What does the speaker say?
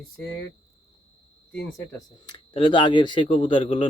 Set 3 set আছে। তাহলে তো আগের সেই কবুতরগুলো।